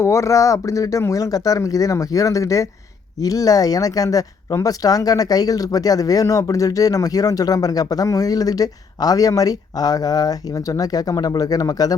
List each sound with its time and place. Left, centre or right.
0.0 s speech: left